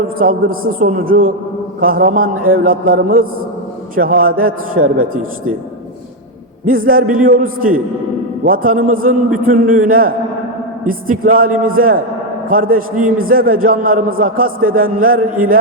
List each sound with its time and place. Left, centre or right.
0.2 s a man's voice: right
6.7 s a man's voice: right